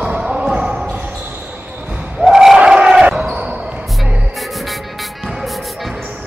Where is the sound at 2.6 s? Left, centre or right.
Centre.